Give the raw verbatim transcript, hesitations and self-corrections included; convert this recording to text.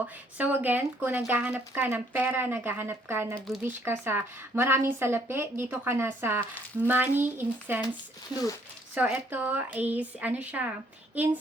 So again, kung naghahanap ka ng pera, naghahanap ka, nag-wish ka sa maraming salapi, dito ka na sa Money Incense Flute. So ito is, ano siya,